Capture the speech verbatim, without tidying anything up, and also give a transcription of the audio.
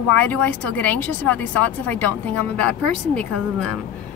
Why do I still get anxious about these thoughts if I don't think I'm a bad person because of them?